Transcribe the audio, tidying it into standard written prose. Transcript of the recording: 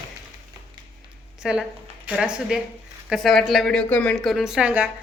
चला तर असू द्या, कसा वाटला व्हिडिओ कमेंट करून सांगा.